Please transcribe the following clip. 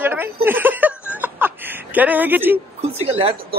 में कह रहे एक ही चीज खुशी का लैट।